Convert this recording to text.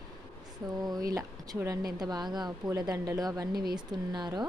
So ఇలా చూడండి ఎంత బాగా పూలదండలు అవన్నీ వేస్తున్నారో.